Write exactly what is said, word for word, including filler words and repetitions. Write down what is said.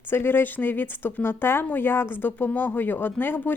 Це ліричний відступ на тему, як з допомогою одних